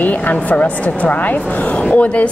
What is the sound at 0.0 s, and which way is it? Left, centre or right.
A woman's voice, left.